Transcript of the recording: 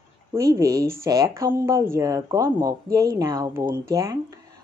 Quý vị sẽ không bao giờ có một giây nào buồn chán.